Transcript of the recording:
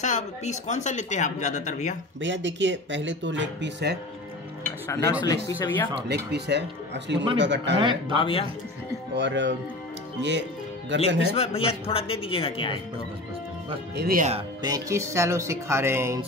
Piece कौन सा लेते हैं आप ज्यादातर भैया? भैया देखिए, पहले तो लेग पीस है, शानदार सा लेग पीस है भैया। लेग पीस है, असली मुर्गा का टांग है। हाँ भैया। और ये गर्दन है। भैया थोड़ा दे दीजिएगा क्या है? बस। ये भैया 35 सालों से खा रहे हैं।